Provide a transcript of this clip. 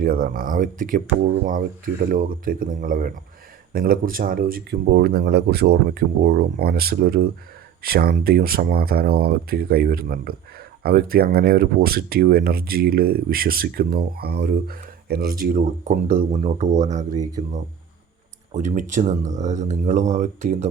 അതാണ്. ആ വ്യക്തിക്ക് എപ്പോഴും ആ വ്യക്തിയുടെ ലോകത്തേക്ക് നിങ്ങളെ വേണം. നിങ്ങളെക്കുറിച്ച് ആലോചിക്കുമ്പോഴും നിങ്ങളെക്കുറിച്ച് ഓർമ്മിക്കുമ്പോഴും മനസ്സിലൊരു ശാന്തിയും സമാധാനവും ആ വ്യക്തിക്ക് കൈവരുന്നുണ്ട്. ആ വ്യക്തി അങ്ങനെ ഒരു പോസിറ്റീവ് എനർജിയിൽ വിശ്വസിക്കുന്നു. ആ ഒരു എനർജിയിൽ ഉൾക്കൊണ്ട് മുന്നോട്ട് പോകാൻ ആഗ്രഹിക്കുന്നു. ഒരുമിച്ച് നിന്ന്, അതായത് നിങ്ങളും ആ വ്യക്തിയും.